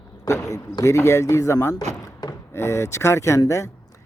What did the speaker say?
Geri geldiği zaman çıkarken de.